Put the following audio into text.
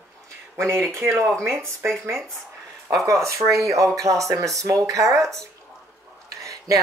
We need a kilo of mince, beef mince. I've got three, I'll class them as small carrots. Now,